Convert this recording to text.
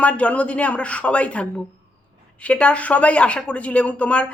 জন্মদিনে আমরা সবাই থাকবো, সেটা সবাই আশা করেছিল। এবং তোমার।